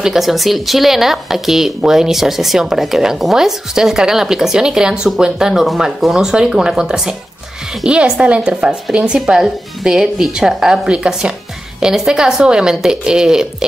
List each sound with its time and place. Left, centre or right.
0.0 s speech: centre